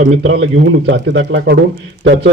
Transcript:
मित्राला घेऊन जाती दाखला काढून त्याचं.